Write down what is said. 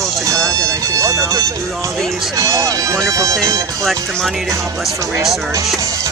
To God that I can come out and do all these wonderful things and collect the money to help us for research.